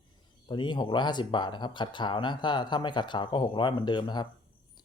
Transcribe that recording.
ตัวนี้ 650 บาทนะครับ ขัดขาวนะ ถ้าไม่ขัดขาวก็ 600 เหมือนเดิมนะครับ